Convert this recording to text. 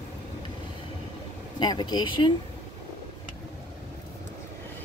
Navigation.